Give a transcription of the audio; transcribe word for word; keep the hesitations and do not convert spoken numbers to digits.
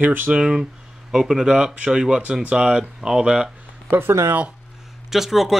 Here soon, open it up, show you what's inside, all that. But for now, just real quick.